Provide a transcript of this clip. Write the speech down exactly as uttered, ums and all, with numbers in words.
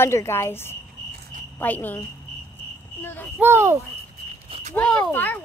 Thunder, guys. Lightning. No, that's Whoa! Whoa!